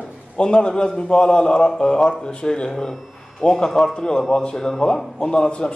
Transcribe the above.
Onlar da biraz mübalağalı şeyle 10 kat arttırıyorlar bazı şeyleri falan. Onu da anlatacağım.